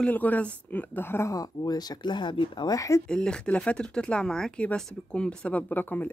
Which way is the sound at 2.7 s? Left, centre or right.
Left.